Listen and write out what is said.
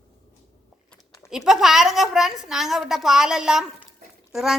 இப்போ பாருங்க ஃப்ரெண்ட்ஸ், நாங்கள் விட்ட பாலெல்லாம்.